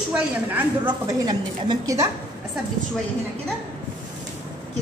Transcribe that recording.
شوية من عند الرقبة هنا من الامام كده، اثبت شوية هنا كده.